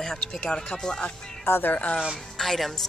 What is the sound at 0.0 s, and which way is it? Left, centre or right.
Speech, centre.